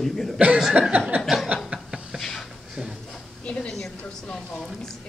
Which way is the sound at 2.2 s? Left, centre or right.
Centre.